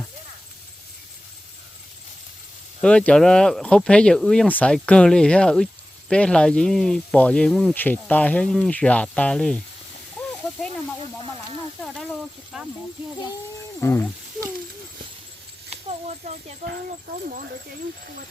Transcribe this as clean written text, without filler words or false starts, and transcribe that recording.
Cov qhaub pheb ces wb yeej xaiv kawg li thiab, wb peb hlais ces yeej pom ces yeej tshem tas thiab yeej zam tas li.